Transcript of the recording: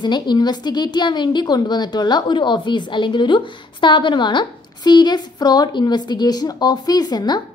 Investigate ചെയ്യാൻ വേണ്ടി കൊണ്ടുവന്നിട്ടുള്ള ഒരു ഓഫീസ് അല്ലെങ്കിൽ ഒരു സ്ഥാപനമാണ് serious fraud investigation office എന്ന്.